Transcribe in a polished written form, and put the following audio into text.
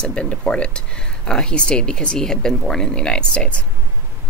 Had been deported. He stayed because he had been born in the United States.